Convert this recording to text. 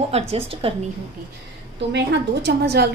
Adjust करनी होगी। तो मैं यहाँ 2 चम्मच डाल